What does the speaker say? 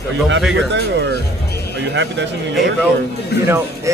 Are you happy with that, or are you happy that's in New York? Hey, bro, you know,